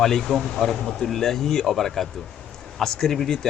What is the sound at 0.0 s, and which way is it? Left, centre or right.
Speech, centre.